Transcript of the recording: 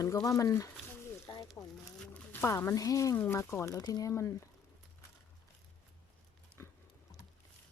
อนกับว่ามัน มันอยู่ใต้ขอนไม้นะ ป่ามันแห้งมาก่อนแล้วทีเนี้ยมัน